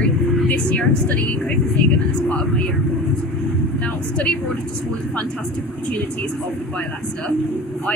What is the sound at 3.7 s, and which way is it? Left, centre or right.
Speech, left.